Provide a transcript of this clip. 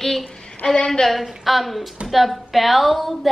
And then the bell.